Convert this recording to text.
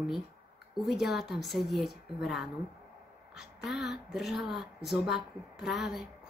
Uvidela tam sedieť vranu a tá držala zobáku práve.